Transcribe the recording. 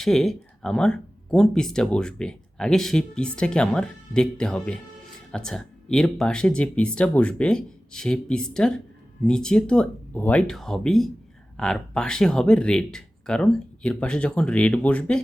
আমার কোন পিসটা বসবে আগে সেই পিসটাকে আমার দেখতে হবে। আচ্ছা, এর পাশে যে পিসটা বসবে সেই পিসটার নিচে তো হোয়াইট হবেই, আর পাশে হবে রেড, কারণ এর পাশে যখন রেড বসবে।